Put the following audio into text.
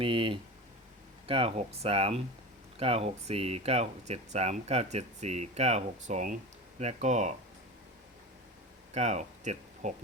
มี 963 964 973 974 962 และก็ 976